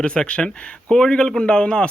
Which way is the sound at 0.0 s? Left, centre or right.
Left.